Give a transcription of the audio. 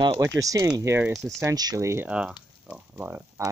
Now, what you're seeing here is essentially a lot of